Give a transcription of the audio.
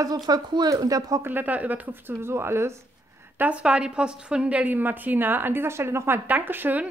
Also voll cool und der Pocket Letter übertrifft sowieso alles. Das war die Post von der lieben Martina. An dieser Stelle nochmal Dankeschön.